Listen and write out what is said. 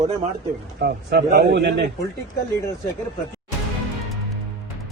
ಕೊನೆ ಮಾಡ್ತೇವೆ. ಸರ್, ತಾವು ನಿನ್ನೆ ಪೊಲಿಟಿಕಲ್ ಲೀಡರ್ಸ್, ಯಾಕಂದ್ರೆ ಪ್ರತಿ.